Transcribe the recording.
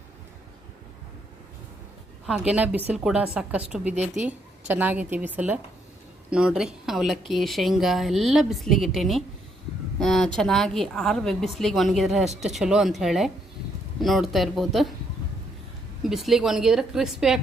ಹಾಗೇನ ಬಿಸಿಲು ಕೂಡ ಸಾಕಷ್ಟು ಬಿದ್ದೈತಿ, ಚೆನ್ನಾಗೈತಿ ಬಿಸಿಲು. ನೋಡಿರಿ, ಅವಲಕ್ಕಿ, ಶೇಂಗಾ ಎಲ್ಲ ಬಿಸಿಲಿಗೆ ಇಟ್ಟೇನಿ. ಚೆನ್ನಾಗಿ ಆರ್ಬೇಕು, ಬಿಸಿಲಿಗೆ ಒಣಗಿದ್ರೆ ಅಷ್ಟು ಚಲೋ ಅಂಥೇಳಿ. ನೋಡ್ತಾ ಇರ್ಬೋದು, ಬಿಸಿಲಿಗೆ ಒಣಗಿದ್ರೆ ಕ್ರಿಸ್ಪಿ.